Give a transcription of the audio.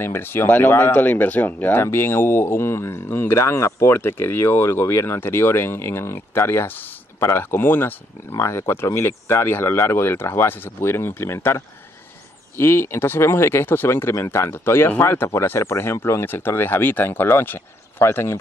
Inversión va en aumento la inversión, ¿ya? También hubo un gran aporte que dio el gobierno anterior en hectáreas para las comunas, más de 4.000 hectáreas a lo largo del trasvase se pudieron implementar. Y entonces vemos de que esto se va incrementando. Todavía falta por hacer, por ejemplo, en el sector de Javita, en Colonche, faltan